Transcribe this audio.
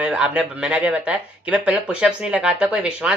मैंने अभी बताया कि मैं पहले पुशअप्स नहीं लगाता, कोई विश्वास।